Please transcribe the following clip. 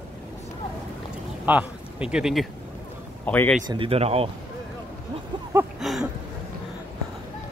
Ah, thank you, thank you. Okay guys, nandito na ako.